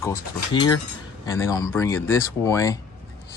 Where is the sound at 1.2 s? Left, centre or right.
Centre.